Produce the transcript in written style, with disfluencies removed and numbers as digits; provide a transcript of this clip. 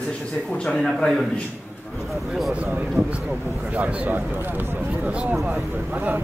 Što se Kučan nije napravio ništa. Jako zahtjevan posao.